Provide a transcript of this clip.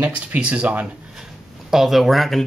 Next pieces on, although we're not going to